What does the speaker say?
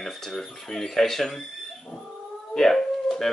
Innovative communication. Yeah.